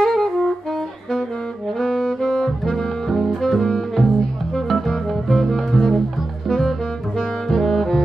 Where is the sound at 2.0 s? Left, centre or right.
Centre.